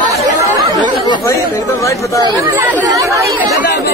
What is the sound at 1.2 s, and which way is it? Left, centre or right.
Speech, left.